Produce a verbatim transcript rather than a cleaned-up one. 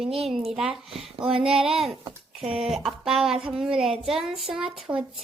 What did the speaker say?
윤희입니다. 오늘은 그 아빠가 선물해준 스마트워치.